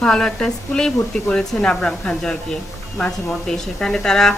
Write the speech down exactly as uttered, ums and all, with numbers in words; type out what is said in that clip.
ভালো একটা স্কুলেই ভর্তি করেছেন আবরাম খান জয়কে। মাঝে মধ্যে সেখানে তারা।